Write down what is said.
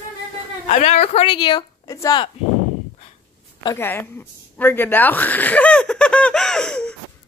I'm not recording you. It's up. Okay. We're good now.